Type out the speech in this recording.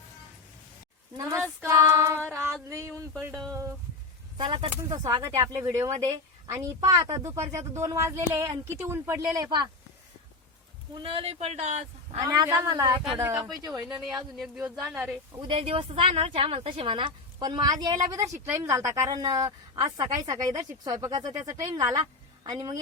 नमस्कार. आज लई ऊन पडलं. चला तर तुमचं स्वागत आहे आपल्या व्हिडिओमध्ये. आणि पहा, आता दुपारचे आता 2 वाजलेले आहे आणि किती ऊन पडलेलं आहे पहा. ऊन लई पडलं आज. आणि आज आम्हाला कांदे कापायचे होईना नाही, अजून एक दिवस जाणार आहे. उद्या दिवस तर जाणारच आहे आम्हाला तसे म्हणा, पण मग आज यायला बी दर्शिक टाइम झालता, कारण आज सकाळी सकाळी दर्शिक स्वयंपाकाचा त्याचा टाइम झाला आणि मग.